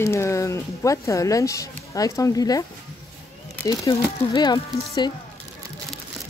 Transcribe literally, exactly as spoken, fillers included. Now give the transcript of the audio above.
Une boîte lunch rectangulaire et que vous pouvez plisser.